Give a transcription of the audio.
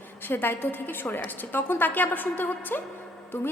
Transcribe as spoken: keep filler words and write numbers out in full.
সে দায়িত্ব থেকে সরে আসছে। তখন তাকে আবার শুনতে হচ্ছে তুমি।